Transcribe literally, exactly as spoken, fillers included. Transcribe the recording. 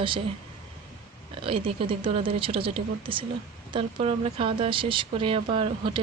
সে এদিক ওদিক দৌড়াদৌড়ি ছোটাছুটি করতেছিল। তারপর আমরা খাওয়া দাওয়া শেষ করে আবার হোটেল।